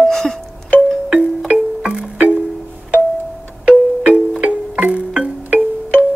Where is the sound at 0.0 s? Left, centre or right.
Centre.